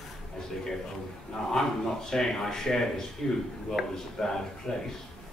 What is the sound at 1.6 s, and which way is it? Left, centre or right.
Speech, centre.